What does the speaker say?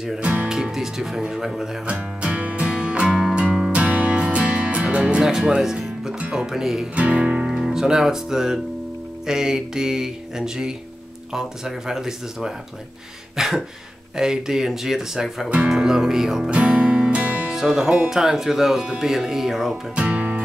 Easier to keep these two fingers right where they are. And then the next one is with open E. So now it's the A, D, and G all at the second fret. At least this is the way I play it. A, D, and G at the second fret with the low E open. So the whole time through those, the B and the E are open.